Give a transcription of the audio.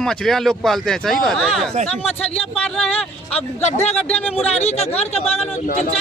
मछलियाँ लोग पालते हैं, सही बात है क्या? सब मछलियाँ पाल रहे हैं। अब गड्ढे गड्ढे में मुरारी का घर के बगल में 3-4।